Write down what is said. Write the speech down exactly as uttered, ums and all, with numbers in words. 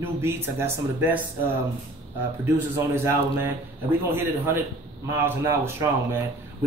New beats. I got some of the best um, uh, producers on this album, man. And we're gonna hit it a hundred miles an hour strong, man.